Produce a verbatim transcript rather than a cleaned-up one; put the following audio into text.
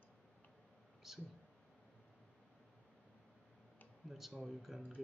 See, that's how you can get.